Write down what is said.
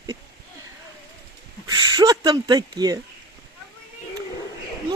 Що там таке?